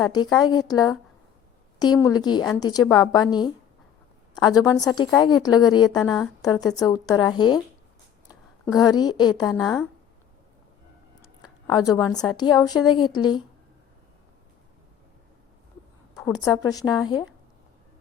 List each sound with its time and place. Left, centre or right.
0.0 s a woman's voice: centre
1.8 s a woman's voice: centre
11.4 s a woman's voice: centre
16.1 s a woman's voice: centre